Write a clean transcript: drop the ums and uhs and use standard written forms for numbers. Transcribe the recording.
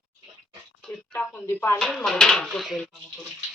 ते टाकून दे पाणी, मला घेऊन कपडे रिकामं करून.